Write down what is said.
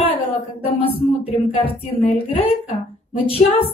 Правило, когда мы смотрим картины Эль Греко, мы часто